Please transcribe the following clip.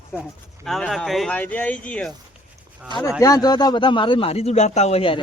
આ બધા કઈ ફાયદે આવી ગઈ હે. અરે જ્યાં જોતા બધા મારી મારી જ ઉડાડતા હોય યાર.